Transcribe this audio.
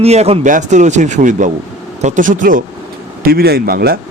নিয়ে এখন ব্যস্ত রয়েছেন সুমিতবাবু। তথ্যসূত্র TV9 Bangla.